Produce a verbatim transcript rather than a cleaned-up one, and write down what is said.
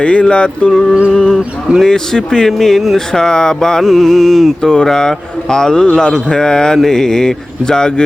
লাইলাতুল নিসফি মিন শাবান, তোরা আল্লাহর ধ্যানে জাগ।